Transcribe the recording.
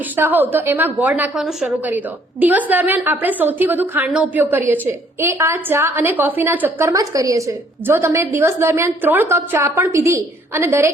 ઈચ્છતા હોવ તો એમાં ગોળ નાખવાનું શરૂ કરી દો. દિવસ દરમિયાન આપણે સૌથી વધુ ખાંડનો ઉપયોગ કરીએ છીએ, એ આ ચા અને કોફીના ચક્કરમાં જ કરીએ છીએ. જો તમે દિવસ દરમિયાન 3 કપ ચા પણ પીધી અને દરેક